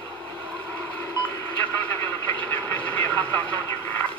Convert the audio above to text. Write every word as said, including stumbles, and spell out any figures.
Just north of your location, there appears to be a hostile soldier.